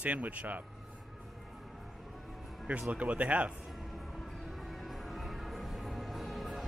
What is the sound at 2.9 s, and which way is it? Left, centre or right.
Speech, right.